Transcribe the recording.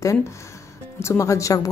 نتوما غتجربوا.